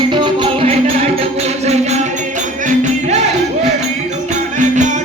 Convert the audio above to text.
வீடு.